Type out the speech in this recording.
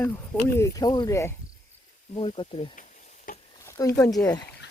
올 겨울에 먹을 것들. 또 이건 이제.